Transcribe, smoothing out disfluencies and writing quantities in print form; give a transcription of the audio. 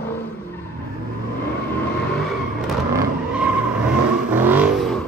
(no speech)